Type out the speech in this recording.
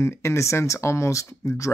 In a sense, almost